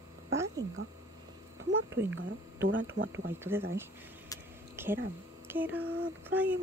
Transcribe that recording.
빵인가? 토마토인가요? 노란 토마토가 있어 세상에. 계란, 프라이팬.